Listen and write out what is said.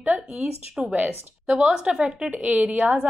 east to west. The worst affected areas